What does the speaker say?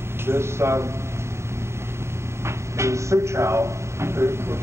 This in Soochow,